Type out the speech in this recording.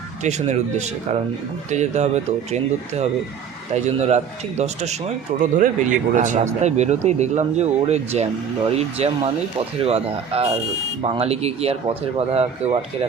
স্টেশনের উদ্দেশ্যে, কারণ ঘুরতে যেতে হবে তো ট্রেন ধরতে হবে। তাই জন্য রাত ঠিক 10টার সময় টোটো ধরে বেরিয়ে পড়েছি। রাস্তায় বেরোতেই দেখলাম যে ওরে জ্যাম, লরির জ্যাম মানেই পথের বাধা। আর বাঙালিকে কি আর পথের বাধা কেউ আটকে রাখতে।